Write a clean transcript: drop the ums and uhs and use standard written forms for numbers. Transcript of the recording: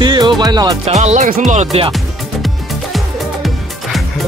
ও ভাই, না বাচ্চা, আল্লাহর কসম লড় দিয়া।